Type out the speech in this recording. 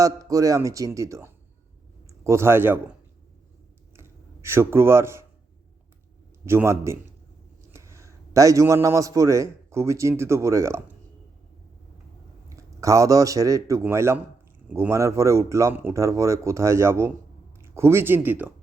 করে আমি চিন্তিত, কোথায় যাব। শুক্রবার জুমার দিন, তাই জুমার নামাজ পড়ে খুবই চিন্তিত পড়ে গেলাম। খাওয়া দাওয়া সেরে একটু ঘুমাইলাম। ঘুমানোর পরে উঠলাম, উঠার পরে কোথায় যাব খুবই চিন্তিত।